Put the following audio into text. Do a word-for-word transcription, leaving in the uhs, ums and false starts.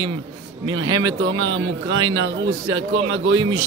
מלחמת עולם, אוקראינה, רוסיה, כל הגויים.